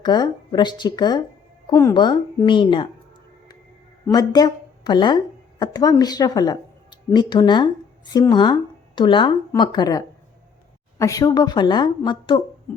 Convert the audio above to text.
ವೃಶ್ಚಿಕ, ಕುಂಭ, ಮೀನ. ಮಧ್ಯ ಫಲ ಅಥವಾ ಮಿಶ್ರ ಫಲ: ಮಿಥುನ, ಸಿಂಹ, ತುಲಾ, ಮಕರ. ಅಶುಭ ಫಲ ಮತ್ತು.